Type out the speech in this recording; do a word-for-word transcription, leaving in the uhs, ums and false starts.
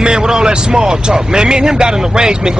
Man, with all that small talk, man. Me and him got an arrangement.